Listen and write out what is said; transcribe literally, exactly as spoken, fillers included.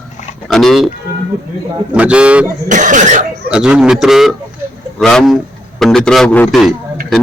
आणि माझे अजून मित्र राम पंडितराव गवते.